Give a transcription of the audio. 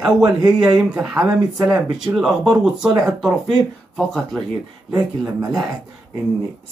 الأول هي يمكن حمامة سلام بتشيل الأخبار وتصالح الطرفين فقط لا غير، لكن لما لقت ان